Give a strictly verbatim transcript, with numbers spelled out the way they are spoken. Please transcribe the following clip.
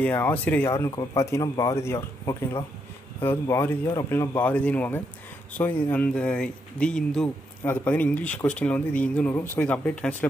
ஆசிரியர் யாருன்னு பார்த்தீங்கன்னா பாரதியார். ஓகேங்களா? அதாவது பாரதியார் அப்படின்னா பாரதின்னுவாங்க. ஸோ அந்த தி இந்து அது பார்த்தீங்கன்னா இங்கிலீஷ் கொஸ்டினில் வந்து தி இந்துன்னு வரும். ஸோ இது அப்படியே ட்ரான்ஸ்லேட்.